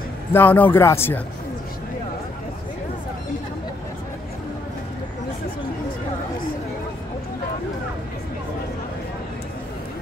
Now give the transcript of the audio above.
No, no, grazie.